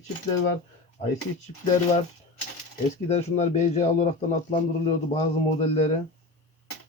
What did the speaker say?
Çipler var. IC çipler var. Eskiden şunlar BC olaraktan adlandırılıyordu bazı modelleri.